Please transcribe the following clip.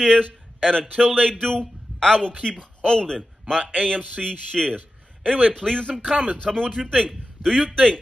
Shares, and until they do, I will keep holding my AMC shares. Anyway, please leave some comments. Tell me what you think. Do you think